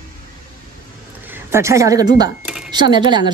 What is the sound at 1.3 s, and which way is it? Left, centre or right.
A woman's voice, centre.